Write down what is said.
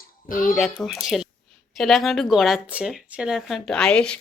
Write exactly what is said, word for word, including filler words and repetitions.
এই দেখো ছেলে, ছেলে এখন একটু গড়াচ্ছে, ছেলে এখন একটু আয়েশ।